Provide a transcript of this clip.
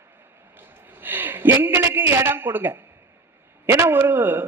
எங்களுக்கு இடம் கொடுங்க. ஏன்னா ஒரு